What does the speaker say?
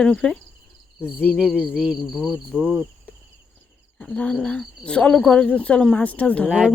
উপরে? জিনে জিন, ভূত ভূত। আল্লাহ আল্লাহ, চলো ঘরে চলো, মাছ টাছ ধরো।